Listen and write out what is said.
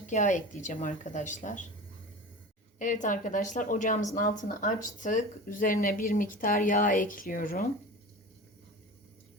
Yağ ekleyeceğim arkadaşlar. Evet arkadaşlar, ocağımızın altını açtık. Üzerine bir miktar yağ ekliyorum.